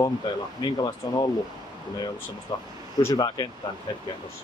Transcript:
Tonteilla. Minkälaista se on ollut, kun ei ollut semmoista pysyvää kenttää nyt hetkeä tuossa?